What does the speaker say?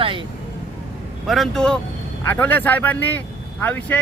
आहे. परंतु आठवले साहेबांनी हा विषय.